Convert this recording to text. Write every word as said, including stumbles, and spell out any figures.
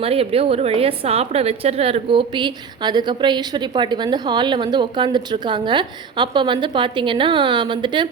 மாதிரி எப்படியோ ஒரு வழியாக சாப்பிட வச்சிடுறாரு கோபி. அதுக்கப்புறம் ஈஸ்வரி பாட்டி வந்து ஹாலில் வந்து உக்காந்துட்ருக்காங்க. அப்போ வந்து பார்த்தீங்கன்னா வந்துட்டு.